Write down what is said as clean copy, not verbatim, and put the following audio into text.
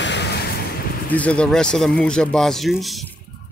These are the rest of the Musa basjoos.